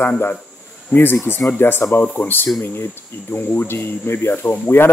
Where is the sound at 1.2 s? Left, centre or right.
Left.